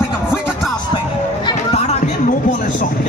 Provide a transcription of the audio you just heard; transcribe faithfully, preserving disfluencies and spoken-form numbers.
থেকে উইকেটটা আসবে, তার আগে নো বলের সঙ্গে।